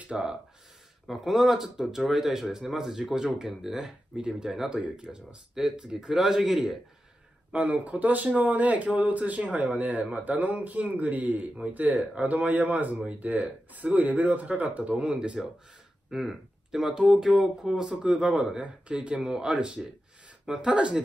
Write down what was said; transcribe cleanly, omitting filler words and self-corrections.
ター。まあ、この馬ちょっと除外対象ですね。まず自己条件でね、見てみたいなという気がします。で、次、クラージュゲリエ。まあ、今年のね、共同通信杯はね、まあ、ダノン・キングリーもいて、アドマイヤ・マーズもいて、すごいレベルは高かったと思うんですよ。うん。で、まあ、東京高速馬場のね、経験もあるし、まあ、ただしね、